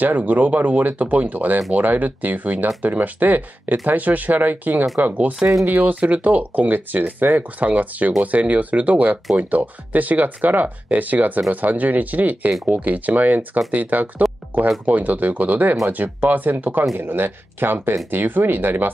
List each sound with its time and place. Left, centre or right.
0.0 s speech: right
5.7 s speech: right
5.9 s speech: right